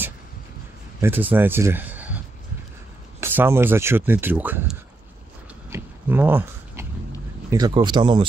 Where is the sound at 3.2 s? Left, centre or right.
Centre.